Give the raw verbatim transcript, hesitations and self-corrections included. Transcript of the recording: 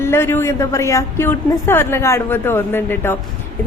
നല്ലൊരു എന്താ പറയാ ക്യൂട്ട്നെസ് അവരെ കാണുമ്പോൾ തോന്നുന്നുണ്ട് കേട്ടോ.